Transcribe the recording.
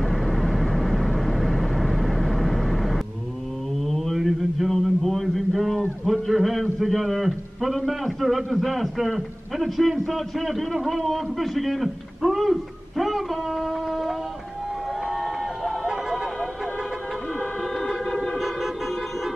Ladies and gentlemen, boys and girls, put your hands together for the master of disaster and the chainsaw champion of Royal Oak, Michigan, Bruce Campbell!